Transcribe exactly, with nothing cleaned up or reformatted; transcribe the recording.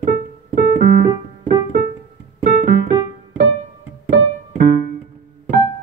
(no speech)